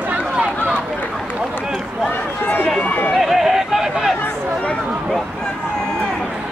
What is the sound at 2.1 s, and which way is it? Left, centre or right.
Run, left.